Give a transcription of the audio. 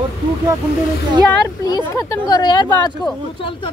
और तू क्या गुंडे लेके यार प्लीज खत्म करो यार बात को।